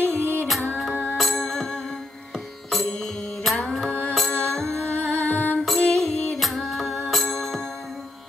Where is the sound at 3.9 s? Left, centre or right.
Left.